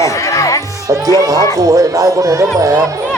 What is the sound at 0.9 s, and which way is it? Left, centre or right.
Speech, right.